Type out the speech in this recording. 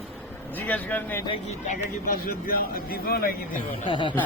জিজ্ঞেস করেন এটা কি টাকা কি 500 দিব নাকি দিব না?